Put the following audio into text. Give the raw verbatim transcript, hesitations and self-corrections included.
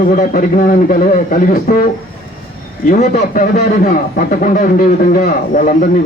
కూడా పరిజ్ఞానాన్ని కలి కలిగిస్తూ యువత పెడదారిన పట్టకుండా ఉండే విధంగా వాళ్ళందరినీ.